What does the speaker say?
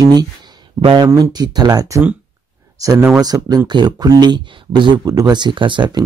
Ne bayan minti 30 sannan WhatsApp ɗinka ya kulle, ba zai buɗu ba sai ka sa PIN.